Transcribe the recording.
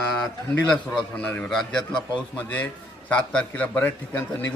थंडीला सुरुवात होणार आहे. राज्यातला पाऊस म्हणजे 7 तारखेला बऱ्याच ठिकाणचा निघून.